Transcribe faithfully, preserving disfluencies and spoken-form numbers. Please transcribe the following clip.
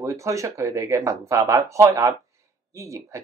會推出佢哋嘅文化版《開眼》，依然係。